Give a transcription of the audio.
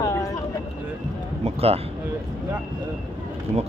Mekah. Cuma.